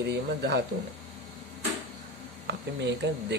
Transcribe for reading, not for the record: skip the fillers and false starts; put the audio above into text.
කිරීම 13. අපි මේක.